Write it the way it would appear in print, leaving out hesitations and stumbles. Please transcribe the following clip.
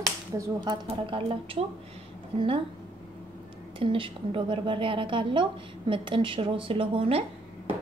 ብዙ ውሃ ታረጋላችሁ እና ትንሽ ቁንዶ በርበሬ ያረጋለሁ። ምጥን ሽሮ ስለሆነ።